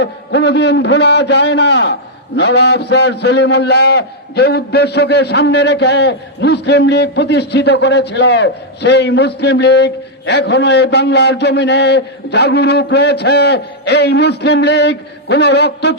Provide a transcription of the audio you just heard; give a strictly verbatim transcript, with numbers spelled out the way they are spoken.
কোনোদিন ভোলা যায় না। নবাব স্যার সলিমুল্লাহ যে উদ্দেশ্যকে সামনে রেখে মুসলিম লীগ প্রতিষ্ঠিত করেছিল, সেই মুসলিম লীগ এখনো এই বাংলার জমিনে জাগরুক রয়েছে। এই মুসলিম লীগ কোন রক্ত।